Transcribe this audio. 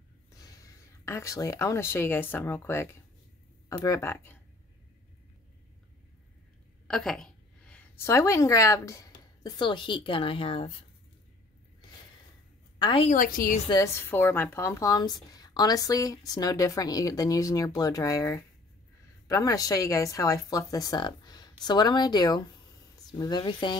Actually, I want to show you guys something real quick. I'll be right back. Okay, so I went and grabbed this little heat gun I have. I like to use this for my pom-poms. Honestly, it's no different than using your blow dryer. But I'm going to show you guys how I fluff this up. So what I'm going to do is move everything.